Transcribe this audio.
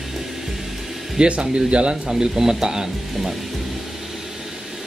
Dia sambil jalan sambil pemetaan, teman.